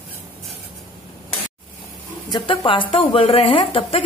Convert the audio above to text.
जब तक पास्ता उबल रहे हैं तब तक